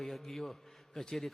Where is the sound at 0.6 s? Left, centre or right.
Centre.